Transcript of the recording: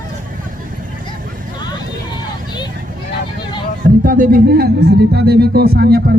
रीता देवी है, रीता देवी को सानिया।